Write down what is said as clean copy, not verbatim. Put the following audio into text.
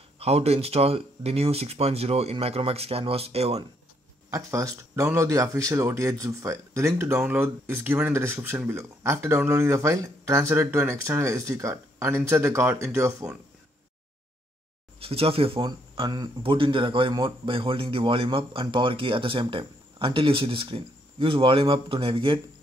How to install the new 6.0 in Micromax Canvas A1. At first, download the official OTA zip file. The link to download is given in the description below. After downloading the file, transfer it to an external SD card and insert the card into your phone. Switch off your phone and boot into recovery mode by holding the volume up and power key at the same time until you see the screen. Use volume up to navigate.